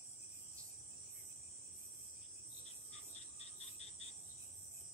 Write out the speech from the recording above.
(no speech)